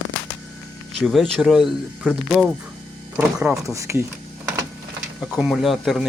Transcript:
Чи вечора придбав прокрафтовський акумуляторний.